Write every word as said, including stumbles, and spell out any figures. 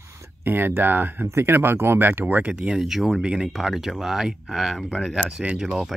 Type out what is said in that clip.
And uh, I'm thinking about going back to work at the end of June, beginning part of July. Uh, I'm gonna ask Angelo if I